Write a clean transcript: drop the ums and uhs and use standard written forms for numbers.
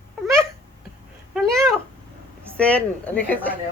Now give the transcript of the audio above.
มาเร็ว เส้น อันนี้คือ